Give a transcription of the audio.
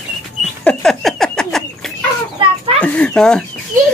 पापा। हाँ।